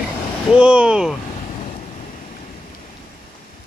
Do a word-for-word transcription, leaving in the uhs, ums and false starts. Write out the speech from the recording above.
Oh.